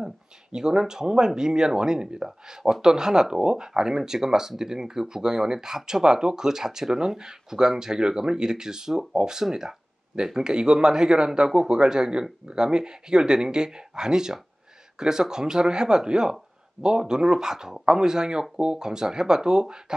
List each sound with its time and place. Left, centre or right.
0.0 s speech: centre